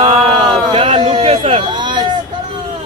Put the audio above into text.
क्या लुक है सर।